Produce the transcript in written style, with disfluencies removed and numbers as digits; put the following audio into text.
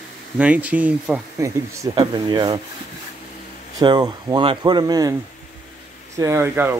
1987, yeah. So when I put them in, see how I got a